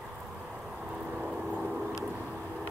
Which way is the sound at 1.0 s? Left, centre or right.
Centre.